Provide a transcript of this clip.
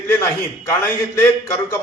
नाहीत. का नाही घेतले? कारण का?